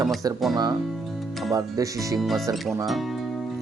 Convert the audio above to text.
মাছের পোনা, আবার দেশি শিং মাছের পোনা।